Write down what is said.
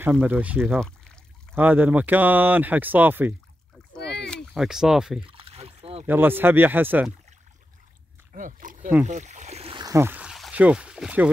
محمد وشيل. ها هذا المكان حق صافي، حق صافي. يلا اسحب يا حسن. ها شوف شوف.